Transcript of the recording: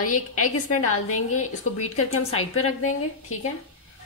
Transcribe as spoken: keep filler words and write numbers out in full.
एक एग इसमें डाल देंगे, इसको बीट करके हम साइड पे रख देंगे, ठीक है।